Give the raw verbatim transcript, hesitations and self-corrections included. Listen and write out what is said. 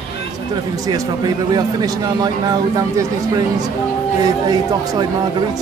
I don't know if you can see us properly, but we are finishing our night now down Disney Springs with a dockside margarita.